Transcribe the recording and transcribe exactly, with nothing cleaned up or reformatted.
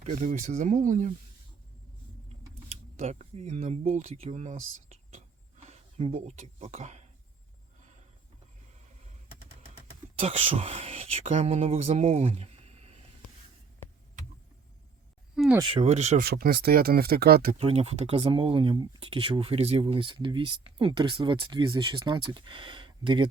Я дивився замовлення. Так, і на болтики у нас тут болтик поки. Так що, чекаємо нових замовлень. Ну що, вирішив, щоб не стояти, не втикати, прийняв отаке замовлення. Тільки що в ефірі з'явилося двісті, ну, триста двадцять два за шістнадцять, дев'ятнадцять.